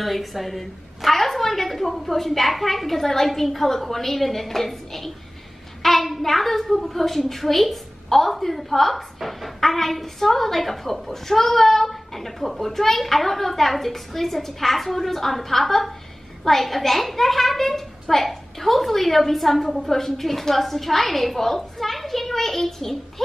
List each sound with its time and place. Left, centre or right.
0.0 s a woman's voice: centre